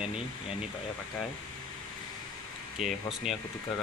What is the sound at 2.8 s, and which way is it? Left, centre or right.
Speech, centre.